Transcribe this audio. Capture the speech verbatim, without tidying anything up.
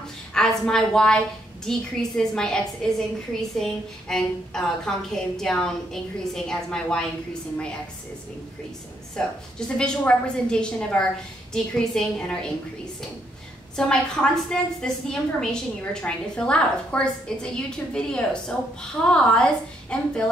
As my y decreases, my x is increasing, and uh, concave down increasing. As my y increasing, my x is increasing. So just a visual representation of our decreasing and our increasing. So my constants, this is the information you were trying to fill out. Of course, it's a YouTube video, so pause and fill